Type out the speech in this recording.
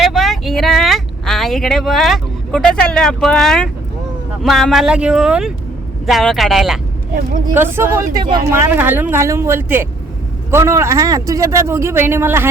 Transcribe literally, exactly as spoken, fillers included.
बघ इरा, हा इकडे बघ, कुठं चाललोय आपण? मामाला घेऊन जावळ काढायला. कसं बोलते बघ, मान घालून घालून बोलते. कोण ओळ- हा तुझ्या त्या दोघी बहिणी मला.